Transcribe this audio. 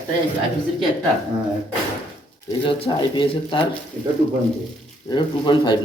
আইপিএসের কি একটা? হ্যাঁ। এটা হচ্ছে আইপিএস এর তার। এটা 2.5। এটা 2.5।